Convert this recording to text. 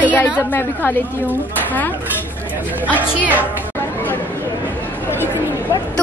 तो गाइस अब मैं भी खा लेती हूँ। हाँ अच्छी है। तो।